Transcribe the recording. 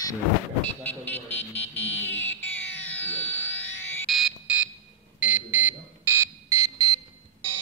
Okay, so that goes right into G8. Everything go?